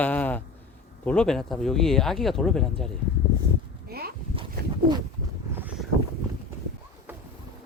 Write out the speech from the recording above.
아, 돌로 변했다고. 여기 아기가 돌로 변한 자리야. 네?